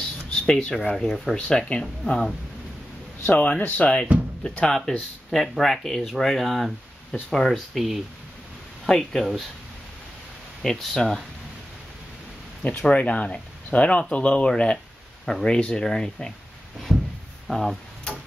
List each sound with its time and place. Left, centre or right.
0.3 s a sound: centre
0.9 s speech: centre
3.3 s speech: left; by 9.2 s centre
9.2 s speech: centre
10.6 s speech: centre
12.8 s speech: left
15.2 s speech: centre
16.9 s a sound: centre
17.5 s speech: centre